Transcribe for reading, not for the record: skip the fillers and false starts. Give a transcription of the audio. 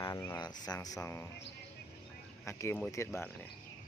បានសាងសង់អគារមួយទៀតបាទនេះ។